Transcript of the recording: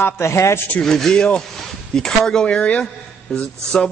Pop the hatch to reveal the cargo area. There's a sub.